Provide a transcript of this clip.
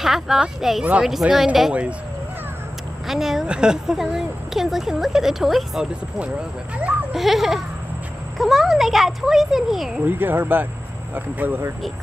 Half off day, so we're just going to. Toys. I know. I'm just telling Kinsley can look at the toys. Oh, disappointed. Okay. Come on, they got toys in here. Well, you get her back. I can play with her.